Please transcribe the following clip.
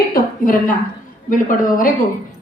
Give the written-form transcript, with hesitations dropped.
ಇವರನ್ನ ಬೀಳ್ಕೊಡುವವರೆಗೂ.